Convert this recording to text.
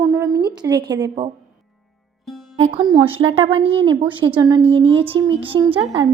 15 minute রেখে দেব। এখন মশলাটা বানিয়ে নেব, সেজন্য নিয়ে নিয়েছি মিক্সিং জার। আর